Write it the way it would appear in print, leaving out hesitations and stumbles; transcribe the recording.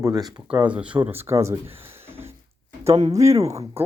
Будеш показувати, що розказувати. Там вірю.